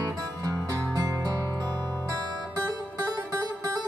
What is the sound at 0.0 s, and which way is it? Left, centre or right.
Music, right.